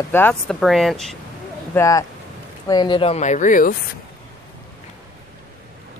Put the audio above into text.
That's the branch that landed on my roof.